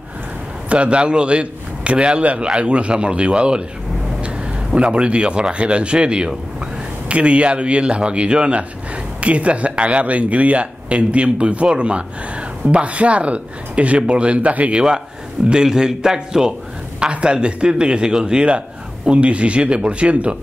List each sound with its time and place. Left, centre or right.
0.7 s a man's voice: right
4.7 s a man's voice: right
15.5 s a man's voice: centre
17.0 s a man's voice: right